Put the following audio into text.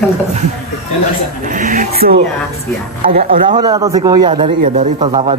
So, aga, unahon na nato si Kuya, dali iya, dali ito sa.